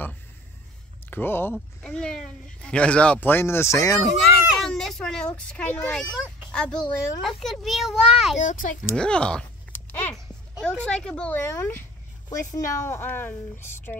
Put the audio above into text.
Cool. And then you guys out playing in the sand? And then I found this one. It looks kind of like a balloon. It could be a Y. It looks like yeah. Yeah. It looks like a balloon with no string.